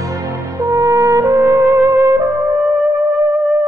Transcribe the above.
(no speech)